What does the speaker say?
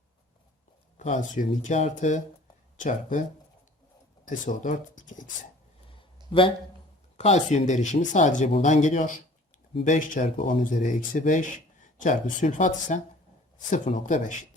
Kalsiyum 2 artı çarpı SO4 2 eksi. Ve kalsiyum derişimi sadece buradan geliyor. 5 çarpı 10 üzeri eksi 5 çarpı sülfat ise 0.5.